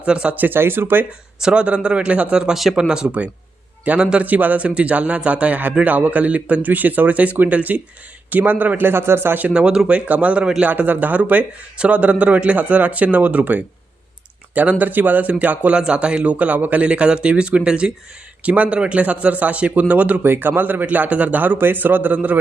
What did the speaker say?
7,740 रुपये, सर्वात दर भेटले 7,550 रुपये. त्यानंतरची बाजार समिती जालना जात आहे. हायब्रिड आवक आलेली 2544 क्विंटलची. किमान दर भेटले 7,690 रुपये, कमाल दर भेटले 8,010 रुपये, सर्वात दर भेटले 7,890 रुपये. त्यानंतरची बाजार समिती अकोला जात आहे. लोकल आवक आलेली 1023 क्विंटलची. किमान दर भेटले 7,689 रुपये, कमाल दर भेटले 8,010 रुपये, सर्वात दर.